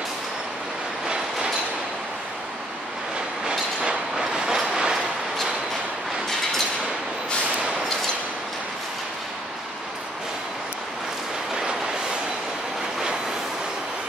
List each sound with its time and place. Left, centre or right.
3.5 s train: centre